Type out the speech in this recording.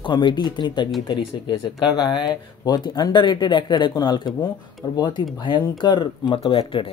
Comedy इतनी तगड़ी तरीके से कर रहा है। बहुत ही अंडररेटेड एक्टर है कुणाल खेमू और बहुत ही भयंकर मतलब एक्टर है।